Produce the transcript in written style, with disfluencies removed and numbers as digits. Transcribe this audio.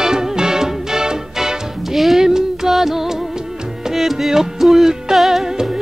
En vano he de ocultar.